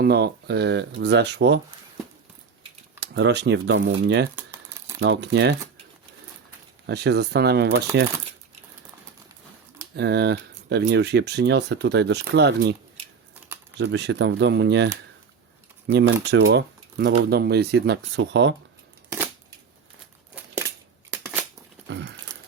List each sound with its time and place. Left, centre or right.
0.0 s speech: right
3.0 s speech: right
4.4 s crumpling: centre
4.9 s speech: right
6.8 s speech: right
9.9 s speech: right
13.7 s speech: right
21.8 s a sound: right